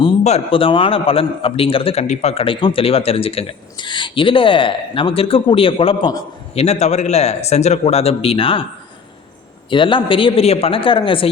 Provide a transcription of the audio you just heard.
ரொம்ப அற்புதமான பலன் அப்படிங்கிறது கண்டிப்பாக கிடைக்கும். தெளிவாக தெரிஞ்சுக்கங்க. இதில் நமக்கு இருக்கக்கூடிய குழப்பம் என்ன, தவறுகளை செஞ்சிடக்கூடாது அப்படின்னா, இதெல்லாம் பெரிய பெரிய பணக்காரங்க.